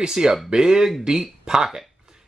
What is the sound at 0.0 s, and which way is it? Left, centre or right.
Speech, right.